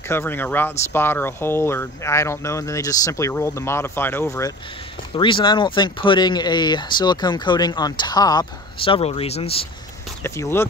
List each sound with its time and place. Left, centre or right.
0.1 s speech: centre
10.2 s speech: centre